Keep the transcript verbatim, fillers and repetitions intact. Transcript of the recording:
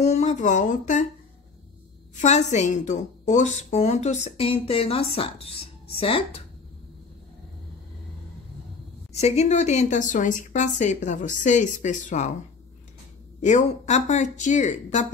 Uma volta fazendo os pontos entrelaçados, certo? Seguindo orientações que passei para vocês, pessoal, eu, a partir da